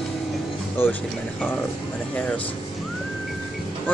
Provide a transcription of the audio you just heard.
Oh shit, meine Haare, meine Hairs.